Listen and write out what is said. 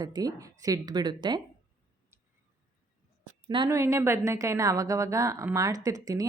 ಸತಿ ಸಿಡ್ದುಬಿಡುತ್ತೆ. ನಾನು ಎಣ್ಣೆ ಬದನೆಕಾಯಿನ ಅವಾಗವಾಗ ಮಾಡ್ತಿರ್ತೀನಿ.